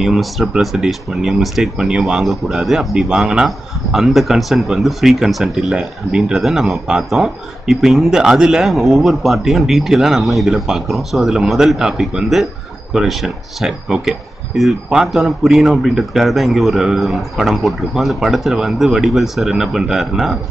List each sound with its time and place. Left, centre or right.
0.0 s speech: centre